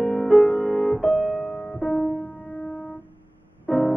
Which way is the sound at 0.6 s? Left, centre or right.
Centre.